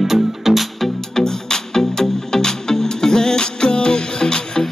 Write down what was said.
Let's go.